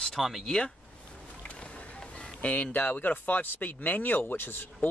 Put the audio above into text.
Time of year. And we got a 5-speed manual, which is